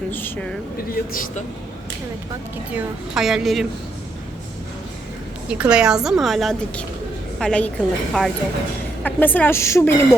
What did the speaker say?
Düşünüyorum. Bir yatışta. Evet, bak gidiyor. Hayallerim. Yıkıla yazdı ama hala dik. Hala yıkılmadı, pardon. Bak mesela şu beni.